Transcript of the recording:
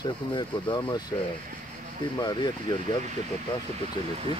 Έχουμε κοντά μας τη Μαρία τη Γεωργιάδου και το Τάσο το Τσελεπή.